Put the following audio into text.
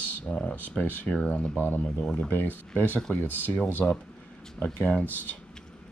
Space here on the bottom of the, or the base. Basically, it seals up against